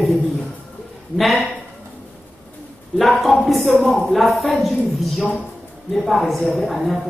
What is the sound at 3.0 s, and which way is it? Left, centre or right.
A man's voice, centre.